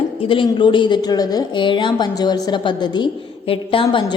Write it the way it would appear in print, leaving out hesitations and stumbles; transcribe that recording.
ഇതിൽ ഇൻക്ലൂഡ് ചെയ്തിട്ടുള്ളത് ഏഴാം പഞ്ചവത്സര പദ്ധതി, എട്ടാം.